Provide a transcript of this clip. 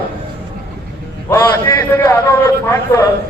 व अशी सगळी अनवरस माणसं.